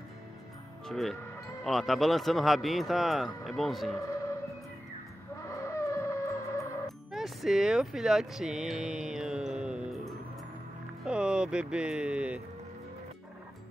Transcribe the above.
Deixa eu ver. Ó lá, tá balançando o rabinho, tá... É bonzinho. É seu filhotinho. Ô, bebê.